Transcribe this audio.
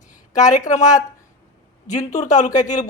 कार्यक्रमात जिंतूर तालुक्यातील.